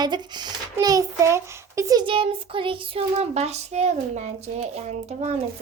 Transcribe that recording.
Neyse, bitireceğimiz koleksiyona başlayalım bence. Yani devam edelim.